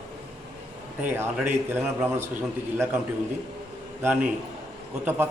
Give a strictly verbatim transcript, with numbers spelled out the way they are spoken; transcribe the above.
అంటే ఆల్రెడీ తెలంగాణ బ్రాహ్మణ సమితి జిల్లా కమిటీ ఉంది. దాన్ని కొత్త.